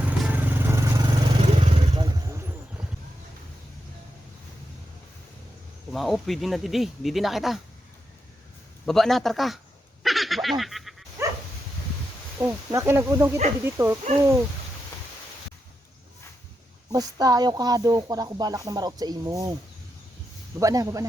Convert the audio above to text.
Kumao, pwede na didi. Didi na kita. Baba na, tarka. Baba na. Oh, nakinag-udong kita didi, Torko. Basta ayaw kahadok, wala ko balak na maraot sa imo. Baba na, baba na.